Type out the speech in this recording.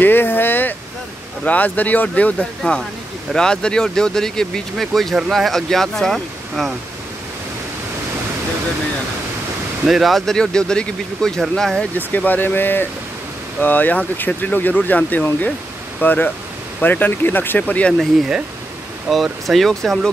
ये है राजदरी और देवदरी, हाँ राजदरी और देवदरी के बीच में कोई झरना है अज्ञात सा। हाँ नहीं, राजदरी और देवदरी के बीच में कोई झरना है जिसके बारे में यहाँ के क्षेत्रीय लोग ज़रूर जानते होंगे, पर पर्यटन के नक्शे पर यह नहीं है। और संयोग से हम लोग।